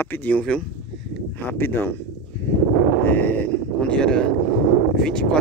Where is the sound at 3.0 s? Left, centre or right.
Left.